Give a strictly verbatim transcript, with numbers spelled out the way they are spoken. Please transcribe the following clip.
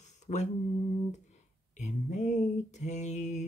Wind, it may take.